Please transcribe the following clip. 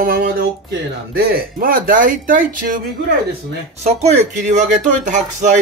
ままで OK なんで、まあ大体中火ぐらいですね。そこへ切り分けといた白菜。